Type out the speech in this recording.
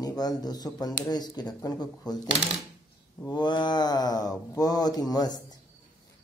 बाल 215, इसके ढक्कन को खोलते हैं। वाह, बहुत ही मस्त।